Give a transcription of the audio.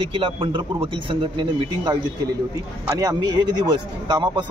देखील पंढरपूर वकील संघटनेने मीटिंग आयोजित केलेली होती आणि आम्ही एक दिवस कामापासून.